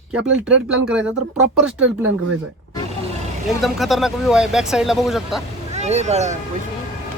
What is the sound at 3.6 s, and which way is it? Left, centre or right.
Speech, centre.